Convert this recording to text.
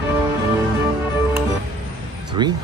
Three.